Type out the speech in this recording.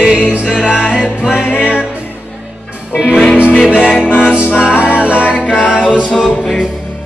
That I had planned, or brings me back my smile like I was hoping.